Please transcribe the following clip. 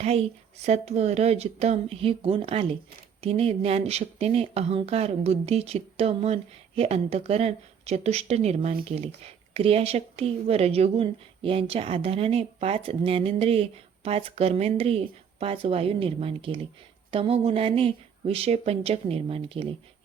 ठायी सत्व, रज, तम हे गुण आले. तिने ज्ञानशक्तीने अहंकार, बुद्धी, चित्त, मन हे अंतःकरण चतुष्टय निर्माण केले. क्रियाशक्ती व रजोगुण यांच्या आधाराने पाच ज्ञानेंद्रिये, पाच कर्मेंद्रिये, पाच वायू निर्माण केले. तमोगुणाने विषयपंचक निर्माण केले.